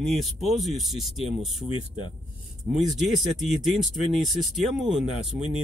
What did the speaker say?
Не используют систему SWIFT. Мы здесь, это единственная система у нас. Мы не